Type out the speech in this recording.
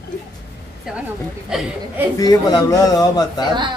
Se van a morir. Sí, pues la Flora lo va a matar.